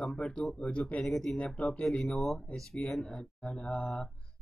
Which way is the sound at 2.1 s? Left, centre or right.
Centre.